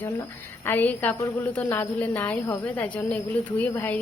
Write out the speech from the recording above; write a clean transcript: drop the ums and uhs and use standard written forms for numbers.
জন্য। আর এই কাপড়গুলো তো না ধুলে নাই হবে, তাই জন্য এগুলো ধুয়ে বাইরে।